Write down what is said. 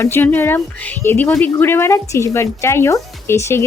জন্য এরম এদিক ওদিক ঘুরে বেড়াচ্ছিস? বাট যাই হোক, এসে।